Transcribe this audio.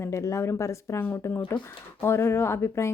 എല്ലാവരും പരസ്പരം അങ്ങോട്ടും ഇങ്ങോട്ടും ഓരോരോ അഭിപ്രായം.